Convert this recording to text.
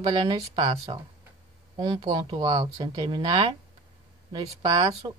Trabalhar no espaço, ó, um ponto alto sem terminar, no espaço,